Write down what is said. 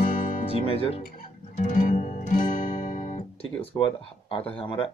जी major, ठीक है। उसके बाद आता है हमारा